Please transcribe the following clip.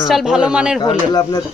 ভালো মানের হলে। আপনার।